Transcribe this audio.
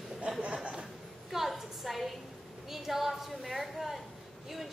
God, it's exciting. Me and Dell off to America, and you and